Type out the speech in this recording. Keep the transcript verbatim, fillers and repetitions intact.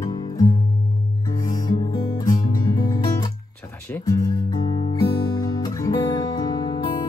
자, 다시.